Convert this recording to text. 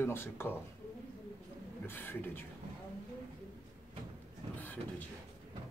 Dans ce corps, le feu de Dieu. Le feu de Dieu.